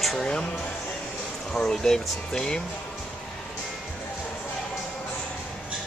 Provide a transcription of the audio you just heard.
Trim, Harley Davidson theme.